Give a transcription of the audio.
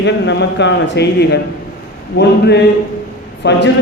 நமக்கான செய்திகள். ஒன்று, ஃபஜ்ர்.